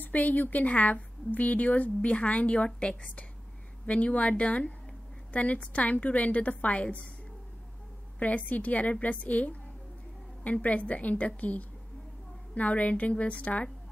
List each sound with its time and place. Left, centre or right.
0.0 s a woman's voice: left
8.2 s a woman's voice: left